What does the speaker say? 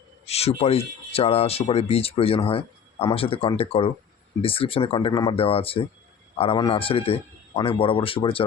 সুপারি চারা, সুপারি বীজ প্রয়োজন হয়, আমার সাথে কন্ট্যাক্ট করো। ডিসক্রিপশানে কন্ট্যাক্ট নাম্বার দেওয়া আছে। আর আমার নার্সারিতে অনেক বড় বড় সুপারি চারা।